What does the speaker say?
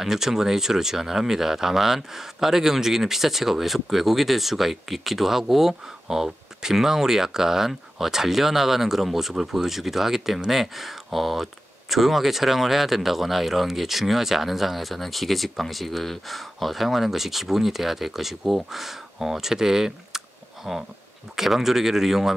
16,000분의 1초를 지원을 합니다. 다만 빠르게 움직이는 피사체가 왜곡이 될 수가 있기도 하고 빗망울이 약간 잘려나가는 그런 모습을 보여주기도 하기 때문에 조용하게 촬영을 해야 된다거나 이런 게 중요하지 않은 상황에서는 기계식 방식을 사용하는 것이 기본이 돼야 될 것이고, 최대 개방조리개를 이용하면.